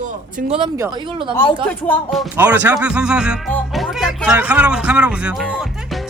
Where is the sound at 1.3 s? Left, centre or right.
Centre.